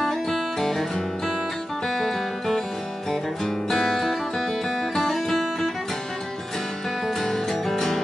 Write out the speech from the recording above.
(no speech)